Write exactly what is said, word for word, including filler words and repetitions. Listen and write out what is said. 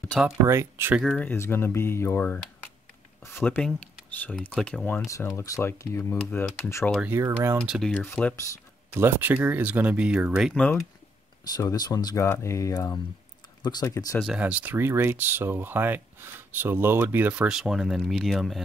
The top right trigger is gonna be your flipping. So you click it once and it looks like you move the controller here around to do your flips. The left trigger is gonna be your rate mode. So this one's got a, um, looks like it says it has three rates, so high, so low would be the first one, and then medium and